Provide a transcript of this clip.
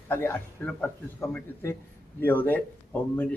খালি আসছিল পারচেজ কমিটিতে যে ওদের হোম।